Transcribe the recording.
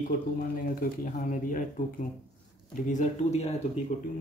को 2 मान लेंगे क्योंकि यहाँ हमें दिया है 2, क्यों डिवीज़र 2 दिया है तो बी को 2।